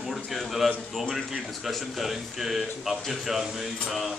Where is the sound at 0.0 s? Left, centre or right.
Centre.